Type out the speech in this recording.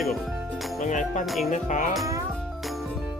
บอกว่าไงปั้นเองนะครับ